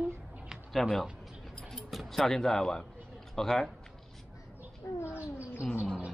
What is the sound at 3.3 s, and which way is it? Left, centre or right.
Speech, centre.